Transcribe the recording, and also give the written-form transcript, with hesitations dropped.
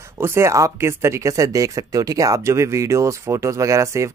उसे आप किस तरीके से देख सकते हो, ठीक है। आप जो भी वीडियोस, फोटोज़ वगैरह सेव